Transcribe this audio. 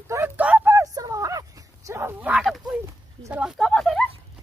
का सरवा सरवा मार कोई सरवा का बात है रे?